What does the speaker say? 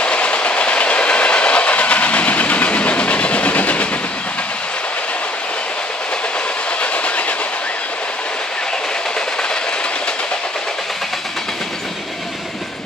(no speech)